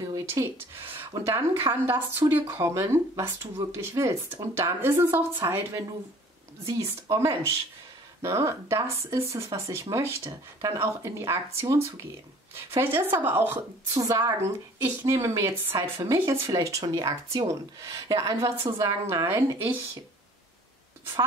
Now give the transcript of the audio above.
Priorität. Und dann kann das zu dir kommen, was du wirklich willst. Und dann ist es auch Zeit, wenn du siehst, oh Mensch, ne, das ist es, was ich möchte, dann auch in die Aktion zu gehen. Vielleicht ist aber auch zu sagen, ich nehme mir jetzt Zeit für mich, ist vielleicht schon die Aktion. Ja, einfach zu sagen, nein, ich fahre